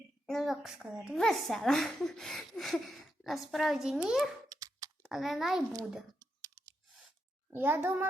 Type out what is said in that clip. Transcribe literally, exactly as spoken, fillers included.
Ну, як сказати, весела. Насправді ні, але най буде. Я думала.